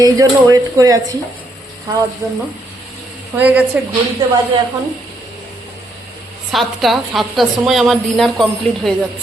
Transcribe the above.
এই জন্য ওয়েট করে আছি খাওয়ার জন্য। হয়ে গেছে, ঘড়িতে বাজে এখন 7টা। 7টার সময় আমার ডিনার কমপ্লিট হয়ে যাচ্ছে।